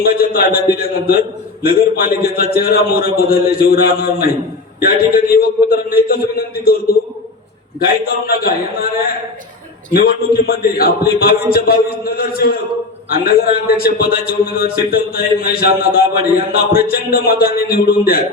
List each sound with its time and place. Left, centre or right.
0.0 s a man's voice: left
8.0 s a man's voice: left
9.9 s a man's voice: left